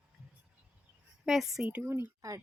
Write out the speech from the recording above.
ব্যাস এইটুকুনি। আর।